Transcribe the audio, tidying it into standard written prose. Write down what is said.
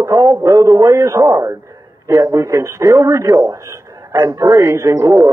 Though the way is hard, yet we can still rejoice and praise and glorify.